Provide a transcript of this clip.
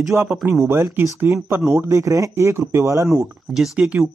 जो आप अपनी मोबाइल की स्क्रीन पर नोट देख रहे हैं, 1 रुपए वाला नोट, जिसके की।